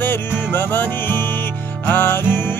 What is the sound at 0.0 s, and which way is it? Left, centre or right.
Music, left.